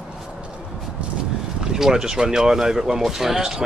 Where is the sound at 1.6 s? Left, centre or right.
Centre.